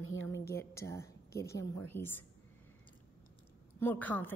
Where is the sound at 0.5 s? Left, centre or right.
Centre.